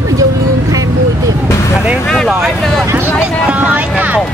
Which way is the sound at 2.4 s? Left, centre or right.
Centre.